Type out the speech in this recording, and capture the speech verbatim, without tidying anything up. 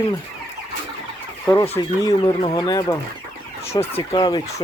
Хороших днів, мирного неба. Щось цікавить, що.